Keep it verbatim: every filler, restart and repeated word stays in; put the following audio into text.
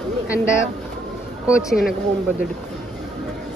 എന്റെ കോച്ചിങ്ങിനൊക്കെ പോകുമ്പോൾ ഇതെടുക്കും.